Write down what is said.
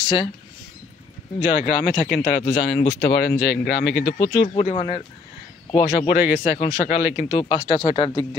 যারা গ্রামে থাকেন তারা তো জানেন, বুঝতে পারেন যে গ্রামে কিন্তু প্রচুর পরিমাণের কুয়াশা পড়ে গেছে। এখন সকালে কিন্তু 5টা 6টার দিক দিয়ে।